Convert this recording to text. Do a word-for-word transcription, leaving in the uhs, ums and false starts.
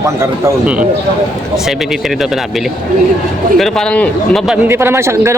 Pangkarton. Hmm. seventy-three daw ito nabili. Pero parang maba, hindi pa naman siya gano'ng.